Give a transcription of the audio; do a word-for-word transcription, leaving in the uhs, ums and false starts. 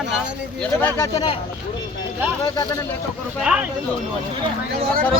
ఇరవై కథనే, ఇరవై కథనే లేక ఒక రూపాయి.